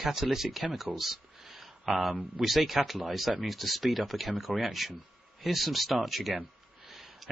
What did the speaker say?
Catalytic chemicals. We say catalyze, that means to speed up a chemical reaction. Here's some starch again.